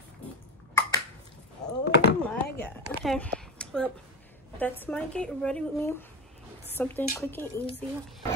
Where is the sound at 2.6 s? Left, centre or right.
Centre.